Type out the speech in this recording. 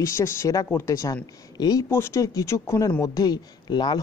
বিশ্বের সেরা করতে চান। এই পোস্টের কিছুক্ষণের মধ্যেই লাল।